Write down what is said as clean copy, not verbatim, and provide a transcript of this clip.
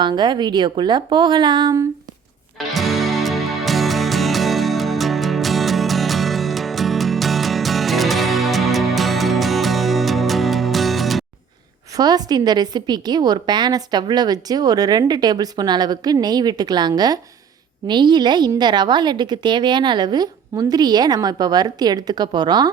வாங்க வீடியோக்குள்ளே போகலாம். ஃபர்ஸ்ட் இந்த ரெசிபிக்கு ஒரு பேனை ஸ்டவ்வில் வச்சு ஒரு 2 டேபிள் ஸ்பூன் அளவுக்கு நெய் விட்டுக்கலாங்க. நெய்யில் இந்த ரவா லட்டுக்கு தேவையான அளவு முந்திரியை நம்ம இப்போ வறுத்து எடுத்துக்க போகிறோம்.